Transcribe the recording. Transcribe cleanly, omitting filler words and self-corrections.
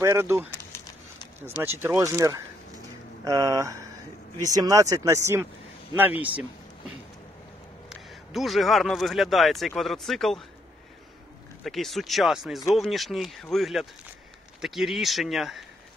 Попереду, значить, розмір 18 на 7 на 8. Дуже гарно виглядає цей квадроцикл. Такий сучасний зовнішній вигляд, такі рішення.